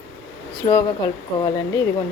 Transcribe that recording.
స్లోగా కలుపుకోవాలండి. ఇదిగోండి.